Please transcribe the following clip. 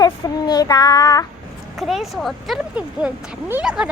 했습니다. 그래서 어쩌면 잡니다.